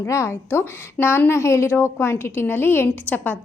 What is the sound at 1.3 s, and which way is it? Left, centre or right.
A woman's voice, left.